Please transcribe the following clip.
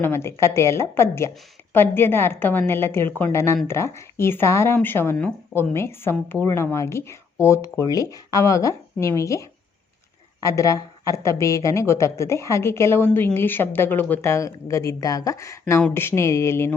ಮತ್ತು ಕಥೆಯಲ್ಲ, ಪದ್ಯ. ಪದ್ಯದ ಅರ್ಥವನ್ನೆಲ್ಲ ತಿಳ್ಕೊಂಡ ನಂತರ ಈ ಸಾರಾಂಶವನ್ನು ಒಮ್ಮೆ ಸಂಪೂರ್ಣವಾಗಿ ಓದ್ಕೊಳ್ಳಿ. ಆವಾಗ ನಿಮಗೆ ಅದರ ಅರ್ಥ ಬೇಗನೆ ಗೊತ್ತಾಗ್ತದೆ. ಹಾಗೆ ಕೆಲವೊಂದು ಇಂಗ್ಲೀಷ್ ಶಬ್ದಗಳು ಗೊತ್ತಾಗದಿದ್ದಾಗ ನಾವು ಡಿಕ್ಷನರಿಯಲ್ಲಿ.